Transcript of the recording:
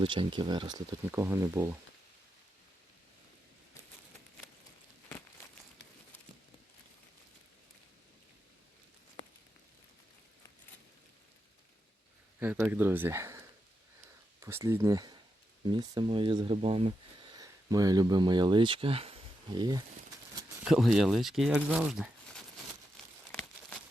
Величенькі виросли, тут нікого не було. І так, друзі, посліднє місце моє з грибами, моя любима яличка і коло ялички, як завжди.